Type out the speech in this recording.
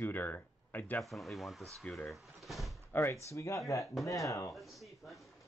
Scooter. I definitely want the scooter. All right, so we got that now. Let's see, Flint.